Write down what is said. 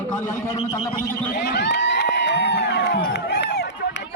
काल याही खेळाडूंनी चांगल्या पद्धतीने खेळ केले होते.